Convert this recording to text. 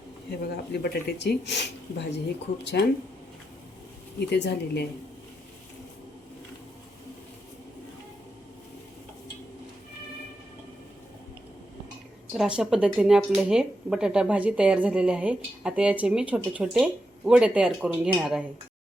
हे बघा, आपली बटाट्याची भाजी ही खूप छान इथे झालेली आहे. तर अशा पद्धतीने आपलं हे बटाटा भाजी तयार झालेले आहे. आता याचे मी छोटे छोटे वडे तयार करून घेणार आहे.